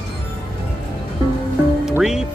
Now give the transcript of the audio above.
3